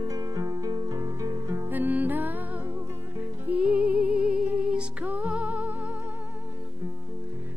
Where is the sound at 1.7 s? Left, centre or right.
Right.